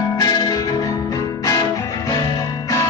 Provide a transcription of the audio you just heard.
(no speech)